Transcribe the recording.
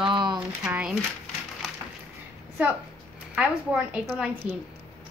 Long time. So, I was born April 19th.